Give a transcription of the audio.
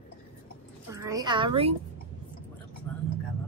All right, Ivory. What a plug. I love.